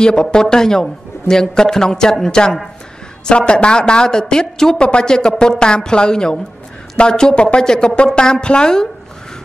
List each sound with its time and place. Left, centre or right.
0.0 s a man's voice: centre